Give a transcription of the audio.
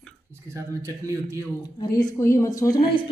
इसके साथ में चटनी होती है वो। अरे इसको ये मत सोचना इस।